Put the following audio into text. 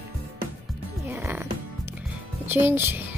Yeah. Change.